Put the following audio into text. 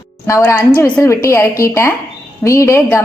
நான் ஒரு 5 விசில் விட்டு இறக்கிட்டேன். வீடே.